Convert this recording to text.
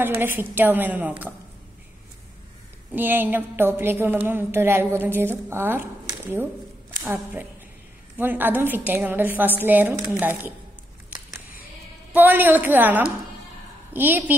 ഇവിടെ ഫിറ്റ് ആവുമെന്ന് നോക്കാം. ഇനി ഞാൻ ഇതിന്റെ ടോപ്പിലേക്ക് കൊണ്ടുവന്നു, എന്നിട്ട് ഒരു അൽഗോരിതം ചെയ്തു RUR. അപ്പോൾ അതും ഫിറ്റായി. നമ്മുടെ ഒരു ഫസ്റ്റ് ലെയറും ഉണ്ടാക്കി. ഇപ്പോൾ നിങ്ങൾക്ക് കാണാം ഈ